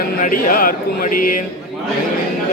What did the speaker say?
அடியார்க்கும் அடியேன்.